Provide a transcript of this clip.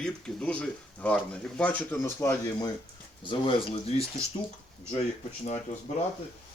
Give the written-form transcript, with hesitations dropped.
Ліпки дуже гарні. Як бачите, на складі ми завезли 200 штук, вже їх починають розбирати.